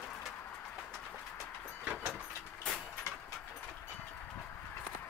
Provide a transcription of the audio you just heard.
(no speech)